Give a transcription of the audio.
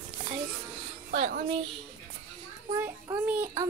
Guys, wait, let me.